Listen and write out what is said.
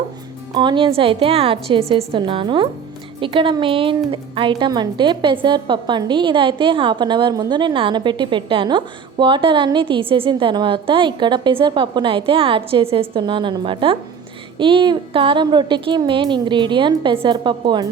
Onions అయితే add చేసేస్తున్నాను. ఇక్కడ మెయిన్ ఐటమ్ అంటే పెసరపప్పు అండి. ఇదైతే half an hour ముందు నేను నానబెట్టి పెట్టాను. వాటర్ అన్నీ తీసేసిన తర్వాత ఇక్కడ పెసరపప్పును అయితే యాడ్ చేసేస్తున్నాను అనమాట. ఈ కారం రొట్టికి మెయిన్ ఇంగ్రీడియంట్ పెసరపప్పు అండి.